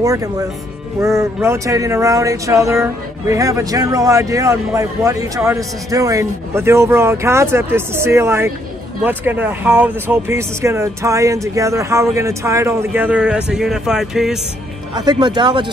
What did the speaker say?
Working with. We're rotating around each other. We have a general idea on like what each artist is doing, but the overall concept is to see like how this whole piece is gonna tie in together, how we're gonna tie it all together as a unified piece. I think Mandala just